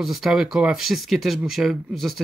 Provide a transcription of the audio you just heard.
Pozostałe koła wszystkie też musiały zostać.